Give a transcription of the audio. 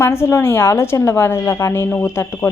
మనసులోని ఆలోచనల వల్ల కానీ నువ్వు తట్టుకో.